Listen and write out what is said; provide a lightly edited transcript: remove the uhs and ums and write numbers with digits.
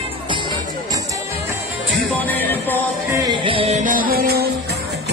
জীবনের পথে জ্ঞান আহরণ।